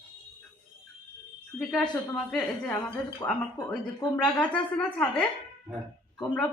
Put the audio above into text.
এদিকে আসো, তোমাকে এই যে আমার ওই যে কুমড়া গাছ আছে না ছাদে, হ্যাঁ। কুমড়া।